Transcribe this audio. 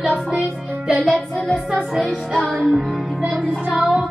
Lauf nicht, der Letzte lässt das Licht an. Die Welt ist taub.